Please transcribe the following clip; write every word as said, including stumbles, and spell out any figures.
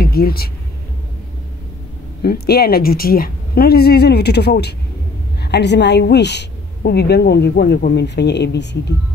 Guilty. Hmm? Yeye anajutia. Unaona hizo hizo ni vitu tofauti. Anasema, "I wish huyu bibi yangu angekuwa angekuwa amenifanyia A B C D."